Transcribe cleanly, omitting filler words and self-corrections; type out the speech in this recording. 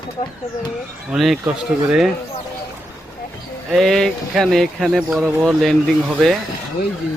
অনেক কষ্ট করে এখানে এখানে বড় বড় ল্যান্ডিং হবে।